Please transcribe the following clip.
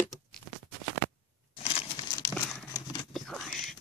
Gosh.